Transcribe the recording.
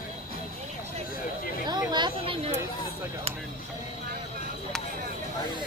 Don't laugh at my notes. It's like 100.